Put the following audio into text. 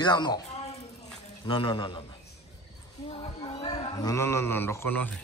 Cuidado, no. No, no, no, no, no. No, no, no, no, no los conoce.